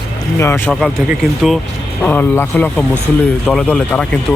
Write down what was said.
সকাল থেকে কিন্তু লাখো লাখো মুসল্লি দলে দলে তারা কিন্তু।